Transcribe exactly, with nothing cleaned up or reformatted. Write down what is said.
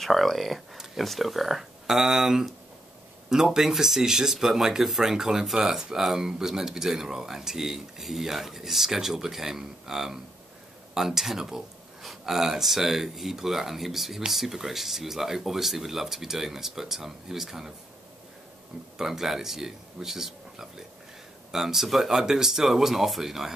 Charlie in Stoker? Um, not being facetious, but my good friend Colin Firth um, was meant to be doing the role, and he, he uh, his schedule became um, untenable. Uh, so he pulled out, and he was he was super gracious. He was like, I obviously would love to be doing this, but um, he was kind of, but I'm glad it's you, which is lovely. Um, so, but, I, but it was still, I wasn't offered, you know. I